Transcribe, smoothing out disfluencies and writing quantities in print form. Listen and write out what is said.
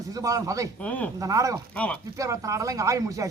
சிசுபாலன் பதை. இந்த நாடகம். ஆமா. இப்பேற்பட்ட நாடகம் இங்க ஆடி முடிச்சாச்சு.